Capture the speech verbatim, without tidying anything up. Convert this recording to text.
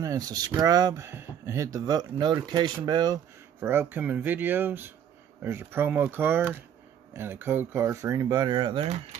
And subscribe and hit the notification bell for upcoming videos. There's a promo card and a code card for anybody right there.